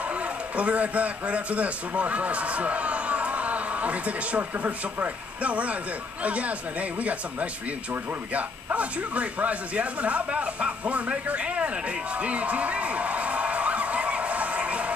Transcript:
We'll be right back right after this for more Price is Right. We're going to take a short commercial break. No, we're not. Yasmin, hey, we got something nice for you, George. What do we got? How about two great prizes, Yasmin? How about a popcorn maker and an HD TV?